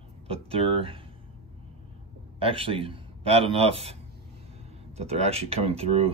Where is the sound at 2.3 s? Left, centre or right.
Centre.